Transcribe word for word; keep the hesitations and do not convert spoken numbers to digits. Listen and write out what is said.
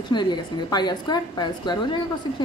Area कैसे pi r square pi r square हो जाएगा क्रॉस सेक्शन।